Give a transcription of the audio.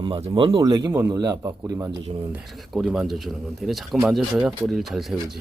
맞아. 뭘 놀래긴 뭘 놀래. 아빠 꼬리 만져주는 건데, 이렇게 꼬리 만져주는 건데, 이래 자꾸 만져줘야 꼬리를 잘 세우지.